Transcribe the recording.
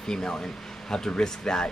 Female and have to risk that.